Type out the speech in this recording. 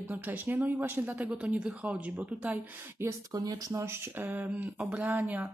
Jednocześnie. No i właśnie dlatego to nie wychodzi, bo tutaj jest konieczność obrania.